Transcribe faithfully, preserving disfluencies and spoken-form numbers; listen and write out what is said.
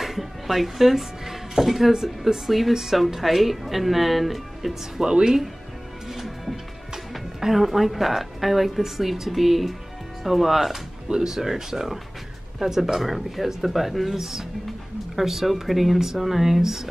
like this because the sleeve is so tight and then it's flowy. I don't like that. I like the sleeve to be a lot looser, so that's a bummer because the buttons are so pretty and so nice.